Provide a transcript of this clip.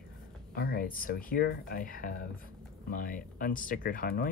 Alright, so here I have my unstickered Hanoi.